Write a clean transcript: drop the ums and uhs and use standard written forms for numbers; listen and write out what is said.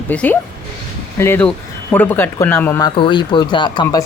చెప్పేసి, లేదు ముడుపు కట్టుకున్నాము మాకు ఈ పూజ కంపల్సరీ.